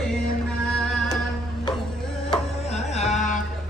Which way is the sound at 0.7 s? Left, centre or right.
Centre.